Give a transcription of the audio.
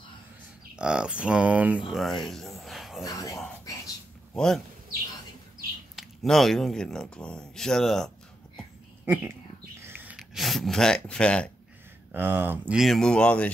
Phone, Verizon. What? No, you don't get no clothing. Shut up. Backpack. You need to move all this.